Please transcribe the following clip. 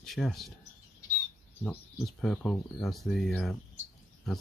Chest. Not as purple as the.